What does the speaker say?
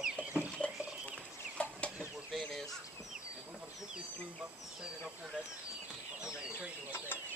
Where Ben is, and we're going to pick this boom up and set it up on that cradle up there.